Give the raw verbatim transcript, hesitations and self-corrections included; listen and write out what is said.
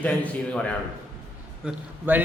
ഷീന്ന് പറയാനുള്ളൂ.